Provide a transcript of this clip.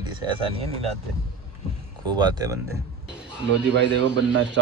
ऐसा नहीं है नहीं लाते, खूब आते बंदे। लो जी भाई देखो बनना।